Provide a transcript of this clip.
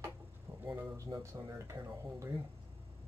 Put one of those nuts on there to kind of hold in.